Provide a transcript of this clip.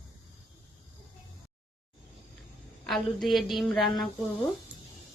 আলু দিয়ে ডিম রান্না করব।